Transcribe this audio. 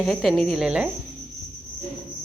आहे त्यांनी दिलेलं आहे.